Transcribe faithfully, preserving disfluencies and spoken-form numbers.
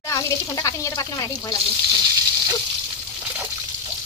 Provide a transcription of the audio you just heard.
আমি বেশি ফোনটা কাছে নিয়ে যেতে পারছি না, আমার একই ভয় লাগছে।